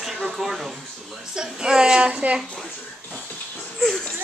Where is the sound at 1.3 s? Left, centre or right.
Centre.